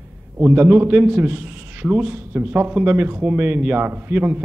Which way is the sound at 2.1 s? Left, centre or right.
Right.